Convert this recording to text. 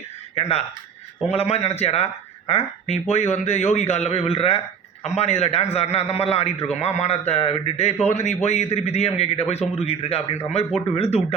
ஏண்டா உங்களை மாதிரி நினச்சியாடா? நீ போய் வந்து யோகி காலில் போய் விழுற, அம்பானி இதில் டான்ஸ் ஆடினா அந்த மாதிரிலாம் ஆடிட்டு இருக்கோமா மானத்தை விட்டுட்டு இப்போ வந்து நீ போய் திருப்பி டிஎம்கே கிட்ட போய் சொம்பு தூக்கிட்டு இருக்க அப்படின்ற மாதிரி போட்டு வெளுத்து விட்டு.